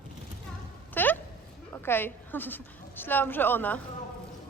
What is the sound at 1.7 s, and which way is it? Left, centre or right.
A woman's voice, centre.